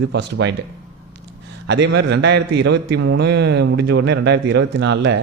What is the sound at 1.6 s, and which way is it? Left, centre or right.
A man's voice, right.